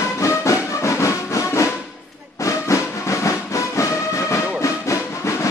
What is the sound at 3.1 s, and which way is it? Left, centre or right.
Music, left.